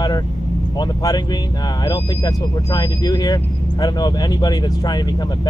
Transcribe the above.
Putter on the putting green. I don't think that's what we're trying to do here. I don't know of anybody that's trying to become a